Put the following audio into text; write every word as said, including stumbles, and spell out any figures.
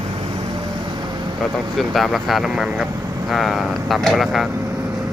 ก็ต้องขึ้นตามราคาน้ำมันครับ ถ้าต่ำกว่าราคา